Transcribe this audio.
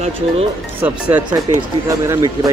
छोड़ो, सबसे अच्छा टेस्टी था मेरा मीठी।